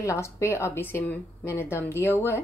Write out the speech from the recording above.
Last पे अब इसे मैंने दम दिया हुआ है।